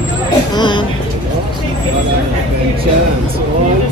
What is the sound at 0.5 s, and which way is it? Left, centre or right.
Speech, centre.